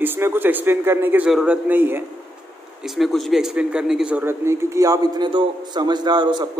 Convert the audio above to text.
इसमें कुछ एक्सप्लेन करने की ज़रूरत नहीं है, इसमें कुछ भी एक्सप्लेन करने की ज़रूरत नहीं, क्योंकि आप इतने तो समझदार हो, सबको।